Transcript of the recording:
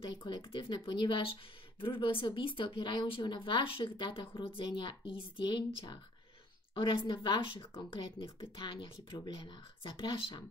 Tutaj kolektywne, ponieważ wróżby osobiste opierają się na Waszych datach urodzenia i zdjęciach oraz na Waszych konkretnych pytaniach i problemach. Zapraszam.